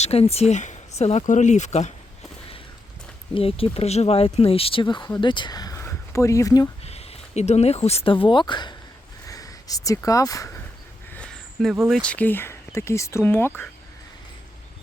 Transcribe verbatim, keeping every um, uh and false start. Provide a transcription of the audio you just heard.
Мешканці села Королівка, які проживають нижче, виходить по рівню, і до них у ставок стікав невеличкий такий струмок.